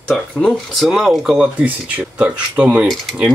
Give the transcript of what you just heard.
Так, ну, цена около 1000. Так, что мы